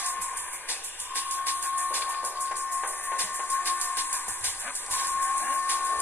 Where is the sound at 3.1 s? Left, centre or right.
Left.